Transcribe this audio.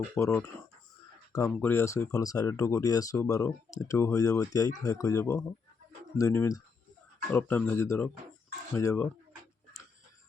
ওপৰৰ কাম কৰি আছোঁ, ইফালে চাইডতো কৰি আছোঁ বাৰু। এইটো হৈ যাব, এতিয়াই শেষ হৈ যাব। 2 মিনিট অলপ টাইম ধৈৰ্য ধৰক, হৈ যাব।